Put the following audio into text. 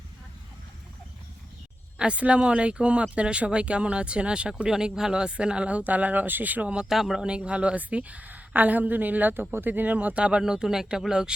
আসসালামু আলাইকুম, আপনারা সবাই কেমন আছেন? আশা করি অনেক ভালো আছেন। আল্লাহ তাআলার অশেষ রহমতে আমরা অনেক ভালো আছি, আলহামদুলিল্লাহ। তো প্রতিদিনের মতো আবার নতুন একটা ব্লগ।